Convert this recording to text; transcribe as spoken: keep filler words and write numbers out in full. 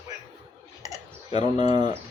Karon na.